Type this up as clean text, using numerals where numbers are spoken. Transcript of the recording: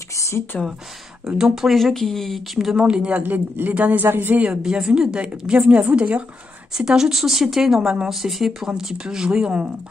Dixit. Donc pour les jeux qui me demandent les derniers arrivés, bienvenue à vous d'ailleurs. C'est un jeu de société normalement, c'est fait pour un petit peu jouer.